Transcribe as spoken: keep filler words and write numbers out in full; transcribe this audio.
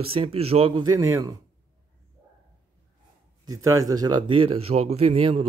Eu sempre jogo veneno. De trás da geladeira, jogo veneno.